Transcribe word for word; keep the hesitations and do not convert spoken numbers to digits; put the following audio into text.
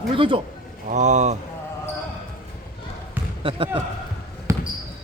왜 던져? 아.